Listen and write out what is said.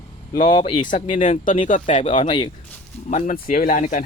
รอไปอีกสักนิดนึงต้นนี้ก็แตกใบอ่อนมาอีก มันเสียเวลาในการ